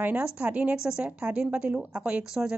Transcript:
-13 x আছে, 13 পাতিলোঁ, আকৌ এক্সৰ।